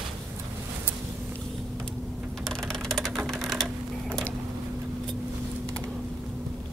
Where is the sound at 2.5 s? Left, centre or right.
Centre.